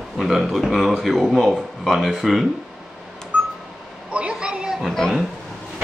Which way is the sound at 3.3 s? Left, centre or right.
Centre.